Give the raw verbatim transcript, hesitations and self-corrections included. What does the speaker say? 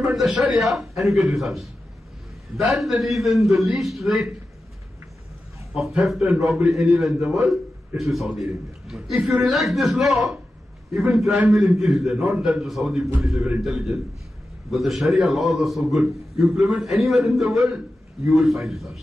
The Sharia and you get results. That's the reason the least rate of theft and robbery anywhere in the world, it's in Saudi Arabia. If you relax this law, even crime will increase there. Not that the Saudi police are very intelligent, but the Sharia laws are so good. You implement anywhere in the world, you will find results.